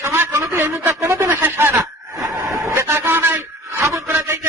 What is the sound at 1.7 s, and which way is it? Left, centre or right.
Snicker, right.